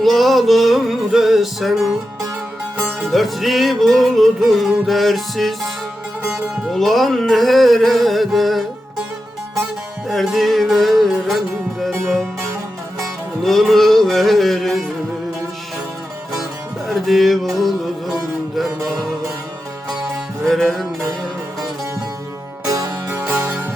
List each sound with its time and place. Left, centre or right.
0.0 s music: centre
3.1 s music: centre
6.2 s music: centre
10.1 s music: centre
13.0 s music: centre
16.9 s music: centre
20.5 s music: centre
22.6 s music: right
23.2 s music: centre